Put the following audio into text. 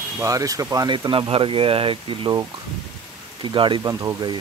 बारिश का पानी इतना भर गया है कि लोग की गाड़ी बंद हो गई।